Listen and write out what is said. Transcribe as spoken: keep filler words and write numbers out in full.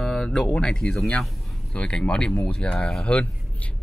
Đỗ này thì giống nhau. Rồi cảnh báo điểm mù thì là hơn.